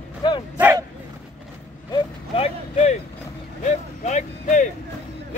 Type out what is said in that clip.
Turn. Left, right, left. Left, right, left.